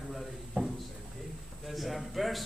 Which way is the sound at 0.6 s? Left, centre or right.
Right.